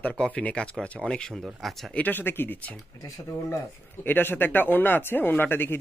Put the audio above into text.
তার কফিনে কাজ করা আছে, অনেক সুন্দর। আচ্ছা, এটার সাথে কি দিচ্ছেন? এটার সাথে ওড়না আছে। এটার সাথে একটা ওড়না আছে, ওড়নাটা দেখিয়ে।